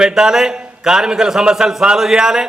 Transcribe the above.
పెట్టాలి, కార్మికుల సమస్యలు సాల్వ్ చేయాలి.